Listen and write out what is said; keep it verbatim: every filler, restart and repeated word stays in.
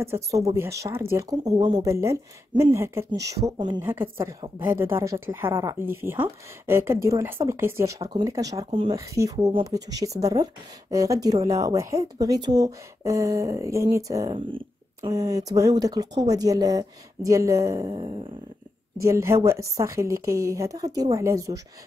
تصوبوا بها الشعر ديالكم وهو مبلل، منها كتنشفوا ومنها كتسرحوا بهذا درجه الحرارة اللي فيها. آه، كديروا على حسب القيس ديال شعركم. الا كان شعركم خفيف وما بغيتوش يتضرر آه، غديروا على واحد. بغيتوا آه، يعني تبغيو داك القوة ديال ديال ديال الهواء الساخن اللي كي هذا، غديروه على زوج.